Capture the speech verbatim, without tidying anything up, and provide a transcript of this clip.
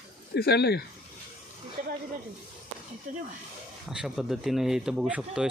ते साईडला घ्या. अशा पद्धतीने हे इथं बघू शकतोय.